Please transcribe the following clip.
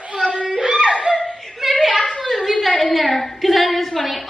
Maybe actually leave that in there, because that is funny.